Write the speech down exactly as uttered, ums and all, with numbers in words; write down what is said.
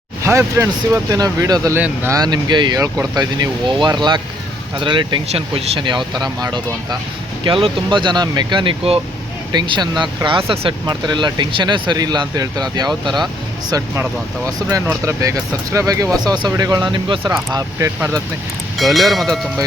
Hi friends, ಇವತ್ತಿನ ವಿಡಿಯೋದಲ್ಲಿ ನಾನು ನಿಮಗೆ ಹೇಳ್ಕೊಡ್ತಾ ಇದ್ದೀನಿ ಓವರ್ಲಾಕ್, ಅದರಲ್ಲಿ ಟೆನ್ಷನ್ ಪೊಸಿಷನ್ ಯಾವ ಥರ ಮಾಡೋದು ಅಂತ. ಕೆಲವರು ತುಂಬ ಜನ ಮೆಕ್ಯಾನಿಕ್ಕು ಟೆನ್ಷನ್ನ ಕ್ರಾಸಾಗಿ ಸೆಟ್ ಮಾಡ್ತಾರೆ, ಇಲ್ಲ ಟೆನ್ಷನೇ ಸರಿ ಇಲ್ಲ ಅಂತ ಹೇಳ್ತಾರೆ. ಅದು ಯಾವ ಥರ ಸೆಟ್ ಮಾಡೋದು ಅಂತ ಹೊಸಬ್ರು ನೋಡ್ತಾರೆ, ಬೇಗ ಸಬ್ಸ್ಕ್ರೈಬ್ ಆಗಿ. ಹೊಸ ಹೊಸ ವಿಡಿಯೋಗಳನ್ನ ನಿಮಗೋಸ್ಕರ ಅಪ್ಡೇಟ್ ಮಾಡ್ತಾ. ಕಲಿಯೋರು ಮಾತ್ರ ತುಂಬ.